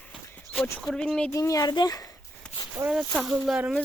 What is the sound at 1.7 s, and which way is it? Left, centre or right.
Speech, left.